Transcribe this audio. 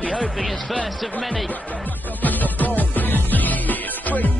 Be hoping his first of many.